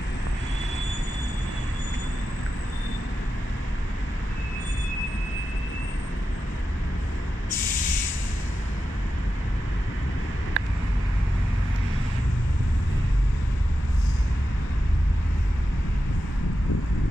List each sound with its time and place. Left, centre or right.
10.6 s vehicle: right